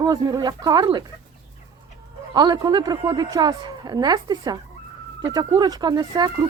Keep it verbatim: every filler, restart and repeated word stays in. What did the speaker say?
Розміру як карлик. Але коли приходить час нестися, то ця курочка несе.